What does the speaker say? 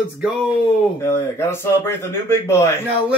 Let's go. Hell yeah. Gotta celebrate the new big boy. Now